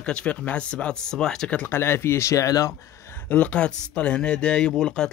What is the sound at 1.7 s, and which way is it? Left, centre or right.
Speech, left.